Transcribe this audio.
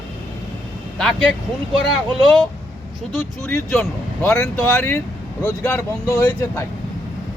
তাকে খুন করা হলো শুধু চুরির জন্য। নরেন তিওয়ারির রোজগার বন্ধ হয়েছে তাই।